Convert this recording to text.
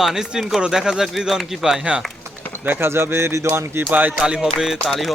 Spin করো, দেখা যাক রিদওয়ান কি পায়। হ্যাঁ, দেখা যাবে রিদওয়ান কি পায়। তালি হবে, তালি।